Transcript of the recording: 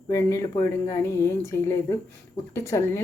వేడి నీళ్ళు పోయడం కానీ ఏం చేయలేదు. ఉట్టి చల్లనీళ్ళు.